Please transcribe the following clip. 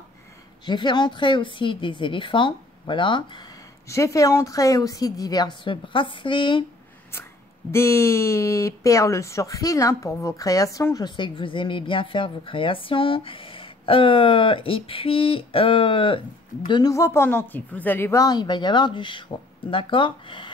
J'ai fait rentrer aussi des éléphants, voilà. J'ai fait rentrer aussi divers bracelets, des perles sur fil, hein, pour vos créations. Je sais que vous aimez bien faire vos créations. Et puis, de nouveaux pendentifs. Vous allez voir, il va y avoir du choix. D'accord?